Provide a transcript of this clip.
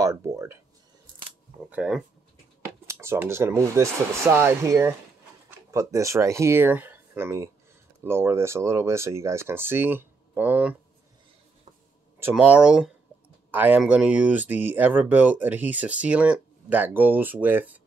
Cardboard. Okay, so I'm just going to move this to the side here, put this right here. Let me lower this a little bit so you guys can see. Boom. Tomorrow, I am going to use the Everbilt adhesive sealant that goes with